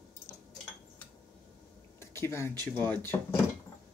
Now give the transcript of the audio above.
Te kíváncsi vagy.